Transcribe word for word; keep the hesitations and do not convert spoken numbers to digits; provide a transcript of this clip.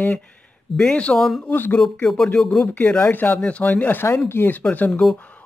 Base on उस group के ऊपर जो ग्रुप के राइट्स आपने असाइन किए इस पर्सन को।